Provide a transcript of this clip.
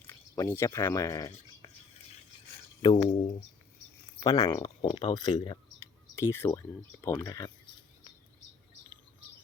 วันนี้จะพามา ดู ฝรั่งหงเป่าสือครับ ที่สวนผมนะครับ